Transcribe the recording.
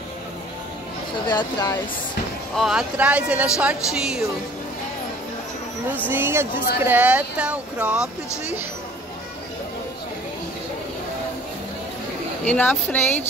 Deixa eu ver atrás. Ó, atrás ele é shortinho. Blusinha discreta, o cropped. E na frente